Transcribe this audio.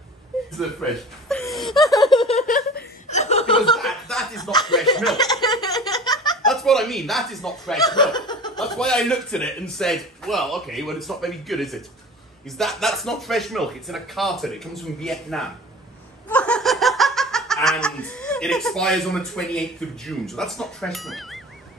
Is the fresh? Because that is not fresh milk. That's what I mean. That is not fresh milk. That's why I looked at it and said, well, okay, well, it's not very good, is it? That's not fresh milk. It's in a carton. It comes from Vietnam. And it expires on the 28th of June, so that's not fresh milk.